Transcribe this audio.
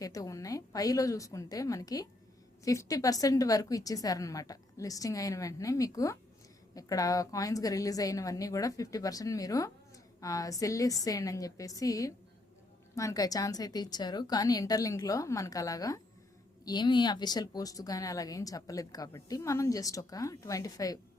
అయితే ఉన్నాయి. పైలో చూసుకుంటే మనకి 50% వరకు ఇచ్చేసారనమాట. లిస్టింగ్ అయిన వెంటనే మీకు ఇక్కడ కాయిన్స్గా రిలీజ్ అయినవన్నీ కూడా 50% మీరు సెల్ చేసేయండి అని చెప్పేసి మనకు ఆ ఛాన్స్ అయితే ఇచ్చారు. కానీ ఇంటర్లింక్లో మనకు అలాగా ఏమీ అఫీషియల్ పోస్ట్ కానీ అలాగేం చెప్పలేదు కాబట్టి మనం జస్ట్ ఒక 25.